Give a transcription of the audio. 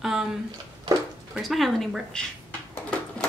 Where's my highlighting brush?